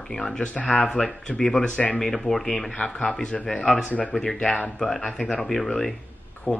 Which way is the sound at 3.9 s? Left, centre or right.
Left.